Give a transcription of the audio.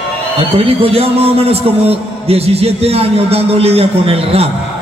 Alcolirykoz lleva más o menos como 17 años dando lidia con el rap.